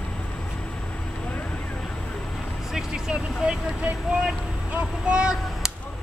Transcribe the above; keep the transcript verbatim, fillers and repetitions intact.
sixty-seven Baker, take one, off the mark.